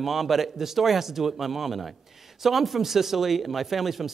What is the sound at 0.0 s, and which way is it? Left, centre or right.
Speech, centre.